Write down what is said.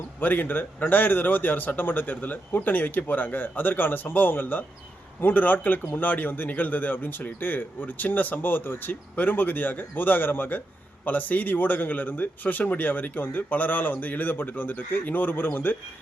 வருகின்ற 2026 சட்டமன்ற தேர்தலில் கூட்டணி வைக்க போறாங்க. அதற்கான சம்பவங்கள் தான் 3 நாட்களுக்கு முன்னாடி வந்து நிகழ்ந்தது அப்படின்னு சொல்லிட்டு ஒரு சின்ன சம்பவத்தை வச்சு பெரும்பகுதியாக பூதாகரமாக பல செய்தி ஊடகங்கள்ல இருந்து சோஷியல் மீடியா வரைக்கும் வந்து பலரால் வந்து எழுதப்பட்டுட்டு வந்துட்டு இருக்கு. இன்னொரு புறம் வந்து